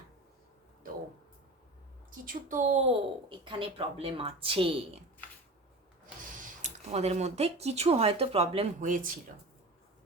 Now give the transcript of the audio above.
তো কিছু তো এখানে প্রবলেম আছে তোমাদের মধ্যে, কিছু হয়তো প্রবলেম হয়েছিল।